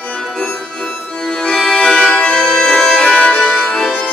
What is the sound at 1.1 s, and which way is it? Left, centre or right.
Accordion, left.